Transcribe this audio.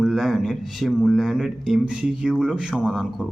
মূল্যায়নের, সেই মূল্যায়নের এমসিকিউগুলো সমাধান করব।